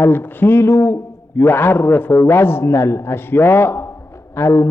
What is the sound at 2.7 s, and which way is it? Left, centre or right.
A man's voice, left.